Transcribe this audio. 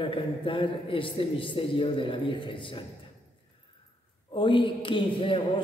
Cantar este misterio de la Virgen Santa. Hoy, 15 de agosto.